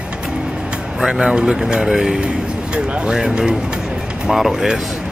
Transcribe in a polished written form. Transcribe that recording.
Right now we're looking at a brand new Model S.